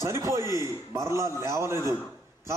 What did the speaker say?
చనిపోయి మరలా లేవలేదు.